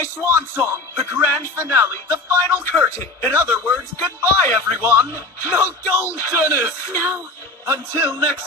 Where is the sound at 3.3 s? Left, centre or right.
Right.